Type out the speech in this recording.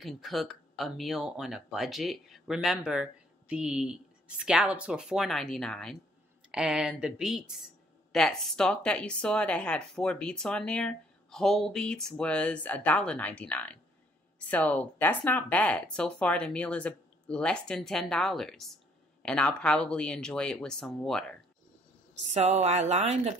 Can cook a meal on a budget. Remember, the scallops were $4.99, and the beets, that stalk that you saw that had 4 beets on there, whole beets, was $1.99. So that's not bad. So far, the meal is less than $10, and I'll probably enjoy it with some water. So I lined the